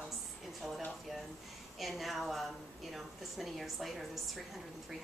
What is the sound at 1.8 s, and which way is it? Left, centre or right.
A woman's voice, centre.